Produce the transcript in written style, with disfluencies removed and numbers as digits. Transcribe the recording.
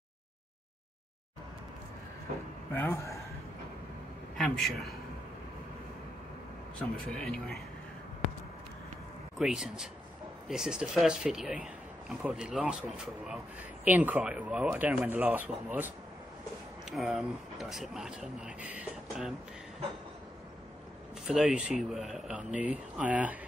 Well, Hampshire. Some of it anyway. Greetings. This is the first video, and probably the last one for a while, in quite a while. I don't know when the last one was. Does it matter? No. For those who are new,